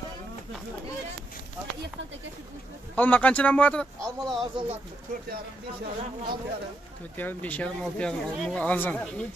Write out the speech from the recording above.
Alma qanchadan bo'lyapti? Almalar arzonlatdi. 4,5, 5,5, 6,5. 4,5, 5,5, 6,5 olmalar arzon.